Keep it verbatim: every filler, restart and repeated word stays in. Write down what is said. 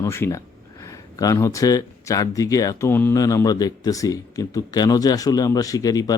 মানুষই না। কারণ হচ্ছে চারদিকে এত উন্নয়ন আমরা দেখতেছি, কিন্তু কেন যে আসলে আমরা শিকারিপাড়া।